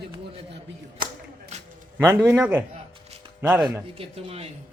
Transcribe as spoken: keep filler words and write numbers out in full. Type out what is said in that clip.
માંડવી નો કે ના રે ના. કે તમે.